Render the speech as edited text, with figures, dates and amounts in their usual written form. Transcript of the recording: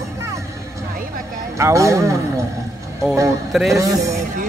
A 1 o 3.